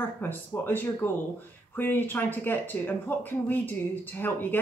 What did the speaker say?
Purpose, what is your goal? Where are you trying to get to? And what can we do to help you get